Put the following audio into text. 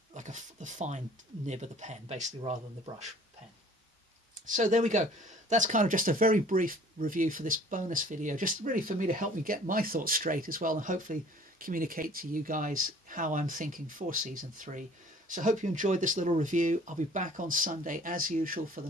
like the fine nib of the pen, basically, rather than the brush pen. So there we go. That's kind of just a very brief review for this bonus video, just really for me to help me get my thoughts straight as well, and hopefully communicate to you guys how I'm thinking for season 3. So I hope you enjoyed this little review. I'll be back on Sunday as usual for the